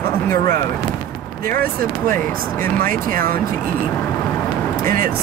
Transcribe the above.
On the road. There is a place in my town to eat, and it's